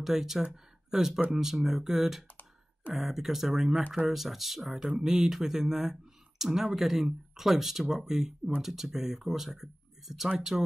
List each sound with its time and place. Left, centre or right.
0.0 s speech: centre